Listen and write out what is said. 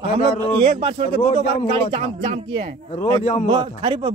हम लोग एक बार छोड़ के दो दो बार गाड़ी जाम किए हैं, रोड जाम हुआ था। खरीफ।